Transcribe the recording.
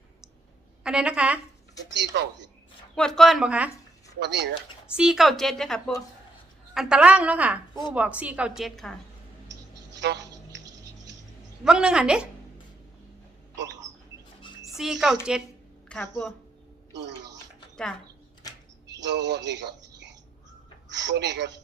อันไหนนะคะ 49สิ งวดก้อนบอกคะ งวดนี้ไหม 497เด้อค่ะปูอันตารางเนาะค่ะ ปูบอก497ค่ะ เนาะ วังหนึ่งหันเด้497ค่ะปู อืม จ้ะ แล้วงวดนี้ก็